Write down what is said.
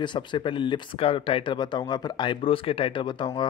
सबसे पहले लिप्स का टाइटल बताऊंगा, फिर आईब्रोज के टाइटल बताऊंगा।